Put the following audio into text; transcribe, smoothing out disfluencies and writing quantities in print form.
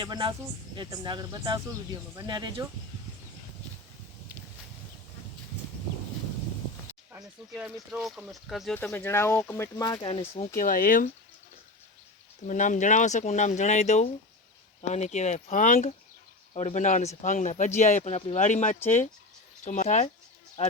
બનાવશું એ તમને આગળ બતાવશું, વિડીયોમાં બન્યા રહેજો. આને શું કહેવાય મિત્રો, કમેન્ટ કરજો, તમે જણાવો કમેન્ટમાં કે આને શું કહેવાય એમ. તમે નામ જણાવો છો કે હું નામ જણાવી દઉં. આને કહેવાય ફાંગ. આપણે બનાવવાના છે ફાંગના ભજીયા, એ પણ આપણી વાડીમાં જ છે. ચોમા થાય. આ.